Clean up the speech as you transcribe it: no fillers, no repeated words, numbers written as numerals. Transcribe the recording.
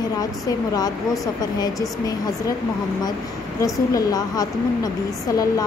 मेराज से मुराद वो सफ़र है जिसमें हज़रत मोहम्मद रसूलुल्लाह ख़ातमुन नबी सल्लल्लाहु।